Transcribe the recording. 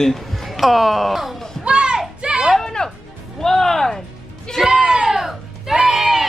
Oh. 1, 2. No. 1, 2, 3.